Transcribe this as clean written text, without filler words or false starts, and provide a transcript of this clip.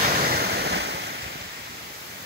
(no speech)